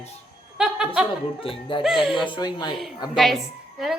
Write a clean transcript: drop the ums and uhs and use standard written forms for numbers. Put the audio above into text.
It's not a good thing that you are showing my abdomen. Guys.